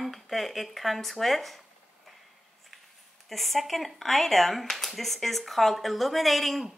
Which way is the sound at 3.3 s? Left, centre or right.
Centre.